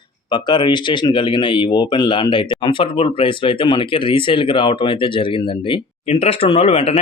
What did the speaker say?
పక్కా registration కలిగిన ఈ open land అయితే కంఫర్టబుల్ ప్రైస్లో అయితే మనకి రీసేల్కి రావటం అయితే జరిగిందండి. ఇంట్రెస్ట్ ఉన్న వాళ్ళు వెంటనే.